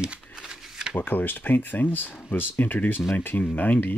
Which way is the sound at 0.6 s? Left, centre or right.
Centre.